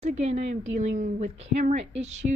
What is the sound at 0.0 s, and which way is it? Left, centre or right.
A woman's voice, right.